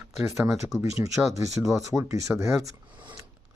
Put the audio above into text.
300 метрів кубічних в час, 220 вольт, 50 Гц.